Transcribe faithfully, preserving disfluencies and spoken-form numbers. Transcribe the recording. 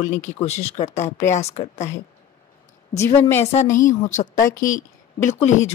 बोलने की कोशिश करता है, प्रयास करता है। जीवन में ऐसा नहीं हो सकता कि बिल्कुल ही।